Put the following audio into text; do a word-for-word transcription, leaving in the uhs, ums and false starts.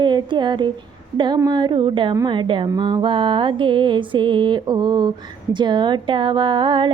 ત્યારે ડમરું ડમ ડમ વાગે છે. ઓ જટાવાળા.